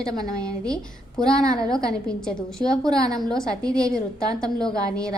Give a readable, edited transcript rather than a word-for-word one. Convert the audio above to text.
అనేది పురాణాలలో కనిపించదు. శివపురాణంలో సతీదేవి వృత్తాంతంలో కానీ,